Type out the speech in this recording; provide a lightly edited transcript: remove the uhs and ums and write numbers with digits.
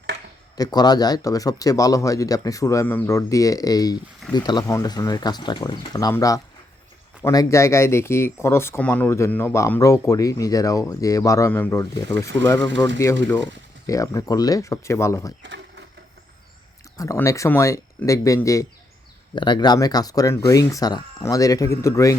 করা যায়, তবে সবচেয়ে ভালো হয় যদি আপনি 16 mm রড দিয়ে এই দুইতলা ফাউন্ডেশনের কাজটা করেন। কারণ আমরা অনেক জায়গায় দেখি খরচ কমানোর জন্য, বা আমরাও করি নিজেরাও, যে 12 mm রড দিয়ে, তবে 16 mm রড দিয়ে হইলেও যে আপনি করলে সবচেয়ে ভালো হয়। আর অনেক সময় দেখবেন যে যারা গ্রামে কাজ করেন ড্রয়িং ছাড়া, আমাদের এটা কিন্তু ড্রয়িং।